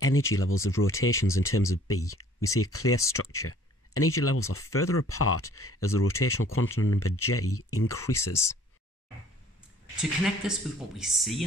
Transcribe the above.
Energy levels of rotations in terms of B, we see a clear structure. Energy levels are further apart as the rotational quantum number J increases. To connect this with what we see